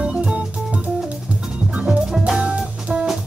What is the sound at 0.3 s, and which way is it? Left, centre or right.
Music, right.